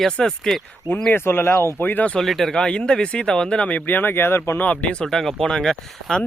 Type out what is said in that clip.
SSK உண்மையை சொல்லலை, அவன் பொய் தான் சொல்லிட்டு இருக்கான். இந்த விஷயத்தை வந்து நம்ம எப்படியான கேதர் பண்ணோம் அப்படின்னு சொல்லிட்டு அங்கே போனாங்க. அந்த